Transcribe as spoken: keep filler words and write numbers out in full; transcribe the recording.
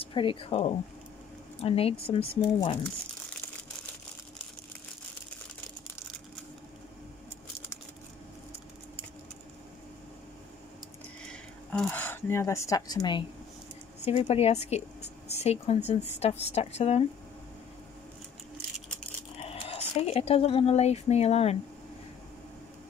Pretty cool. I need some small ones. Oh, now they're stuck to me. Does everybody else get sequins and stuff stuck to them? See, it doesn't want to leave me alone.